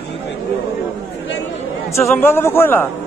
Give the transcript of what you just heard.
Necha so'm bo'ldi bu qo'ylar?